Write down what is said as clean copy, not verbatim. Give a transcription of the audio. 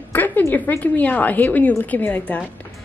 Griffin, you're freaking me out. I hate when you look at me like that.